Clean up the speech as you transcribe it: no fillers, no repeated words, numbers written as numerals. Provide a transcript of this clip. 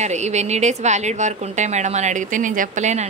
ఇవి ఎన్ని days valid వరకు ఉంటాయి మేడం అని అడిగితే నేను చెప్పలేను.